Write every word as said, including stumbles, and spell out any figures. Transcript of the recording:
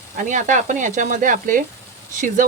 आणि आता आपण याच्यामध्ये आपले शिजव.